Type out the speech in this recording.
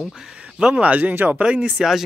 Vamos lá, gente, ó, para iniciar a gente